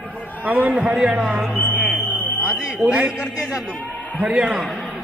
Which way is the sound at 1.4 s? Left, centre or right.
Centre.